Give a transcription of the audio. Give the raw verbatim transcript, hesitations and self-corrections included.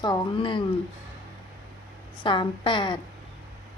สองหนึ่ง สามแปด